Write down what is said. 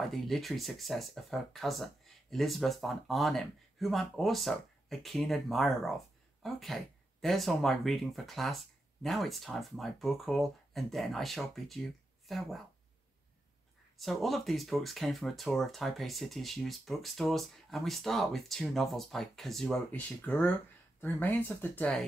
By the literary success of her cousin, Elizabeth von Arnim, whom I'm also a keen admirer of. Okay, there's all my reading for class. Now it's time for my book haul, and then I shall bid you farewell. So all of these books came from a tour of Taipei City's used bookstores, and we start with two novels by Kazuo Ishiguro, The Remains of the Day.